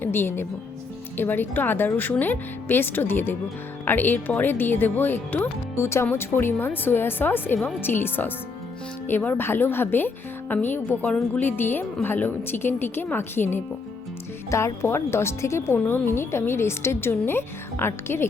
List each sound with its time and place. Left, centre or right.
0.0 s speech: left
5.8 s speech: left
14.5 s speech: left